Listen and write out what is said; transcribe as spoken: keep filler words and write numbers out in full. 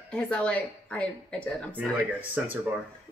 His L A, I, I did, I'm sorry. Need like a censor bar.